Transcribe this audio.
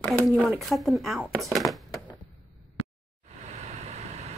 And then you want to cut them out.